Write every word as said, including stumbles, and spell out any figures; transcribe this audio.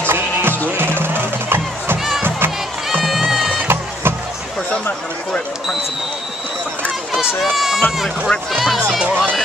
Of course, I'm not going to correct the principal. What's that? I'm not going to correct the principal on that.